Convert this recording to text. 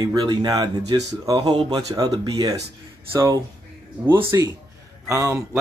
Really not, and just a whole bunch of other BS. So we'll see.